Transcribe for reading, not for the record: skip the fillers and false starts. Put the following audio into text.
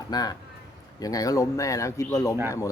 หน้า ยังไงก็ล้มแน่แล้วคิดว่าล้มแน่หมด.